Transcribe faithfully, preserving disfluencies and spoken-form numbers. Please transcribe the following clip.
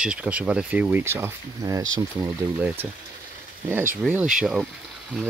Just because we've had a few weeks off. Uh, something we'll do later. Yeah, it's really shut up.